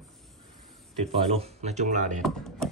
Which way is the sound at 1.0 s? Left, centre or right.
Right.